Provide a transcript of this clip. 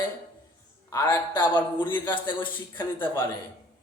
আর একটা আবার মুরগির কাছ থেকেও শিক্ষা নিতে পারে।